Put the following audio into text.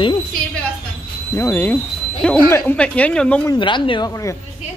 Sirve bastante. Yo digo. Un pequeño, no muy grande, ¿va? Porque...